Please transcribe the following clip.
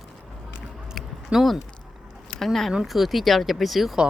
นู่น ข้างหน้านู่นคือที่เราจะไปซื้อของ